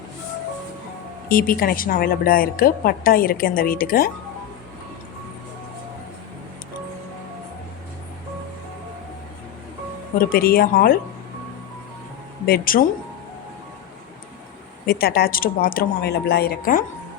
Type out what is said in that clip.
EB connection அவைலபிளாக இருக்குது. பட்டா இருக்குது இந்த வீட்டுக்கு. ஒரு பெரிய hall, bedroom with attached bathroom அவைலபிளாக இருக்குது.